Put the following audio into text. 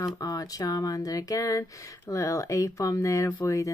Have our Charmander again, a little Aipom there avoiding.